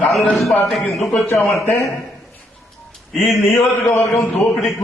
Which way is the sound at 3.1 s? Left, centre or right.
Centre.